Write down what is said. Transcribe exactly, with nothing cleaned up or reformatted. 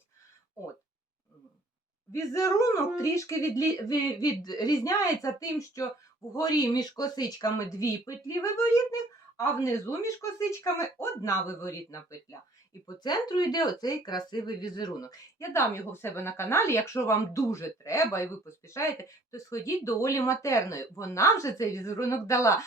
От. Візерунок трішки відлі... відрізняється тим, що вгорі між косичками дві петлі виворітних, а внизу між косичками одна виворітна петля. І по центру йде оцей красивий візерунок. Я дам його в себе на каналі, якщо вам дуже треба і ви поспішаєте, то сходіть до Олі Матерної. Вона вже цей візерунок дала.